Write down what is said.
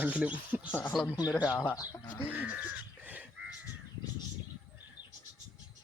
എങ്കിലും ആളൊന്നൊന്നര ആളാ.